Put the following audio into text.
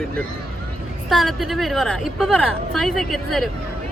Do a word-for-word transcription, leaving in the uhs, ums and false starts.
സ്ഥലത്തിന്റെ പേര് പറ, ഇപ്പൊ പറ. ഫൈവ് സെക്കൻഡ്സ് തരും.